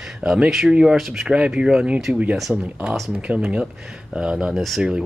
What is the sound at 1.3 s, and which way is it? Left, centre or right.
Speech, centre.